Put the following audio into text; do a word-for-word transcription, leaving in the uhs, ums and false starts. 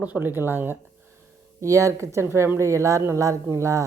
சொல்லிக்கலாங்க. ER kitchen family எல்லோரும் நல்லா இருக்கீங்களா?